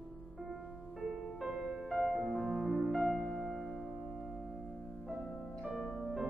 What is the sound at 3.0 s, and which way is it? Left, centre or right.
Music, centre.